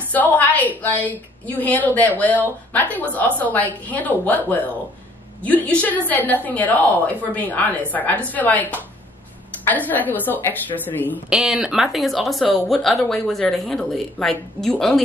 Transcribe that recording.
So hype, like, you handled that well. My thing was also like, handle what well? You shouldn't have said nothing at all, if we're being honest. Like, I just feel like it was so extra to me. And my thing is also, what other way was there to handle it? Like, you only